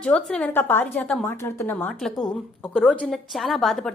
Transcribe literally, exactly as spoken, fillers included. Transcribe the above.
జ్యోత్స్న వెనక పారిజాతం మాట్లాడుతున్న మాటలకు ఒక రోజున చాలా బాధపడుతుంది.